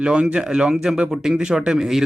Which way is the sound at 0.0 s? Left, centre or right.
Right.